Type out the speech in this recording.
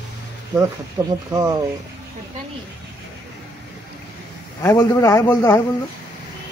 थोड़ा खट्टा मत खाओ। खट्टा नहीं। हाय बोल दो बेटा, हाय बोल दो, हाय बोल दो।